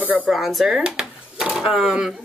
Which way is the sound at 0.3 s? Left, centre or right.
Centre.